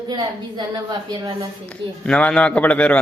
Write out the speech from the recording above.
લુગડા બીજા નવા પહેરવાના છે કે. નવા નવા કપડાં પહેરવાના.